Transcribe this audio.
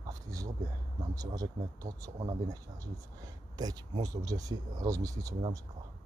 A v té zlobě nám třeba řekne to, co ona by nechtěla říct. Teď moc dobře si rozmyslí, co by nám řekla.